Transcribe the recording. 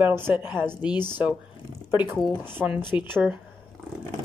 Battle set has these, so pretty cool, fun feature.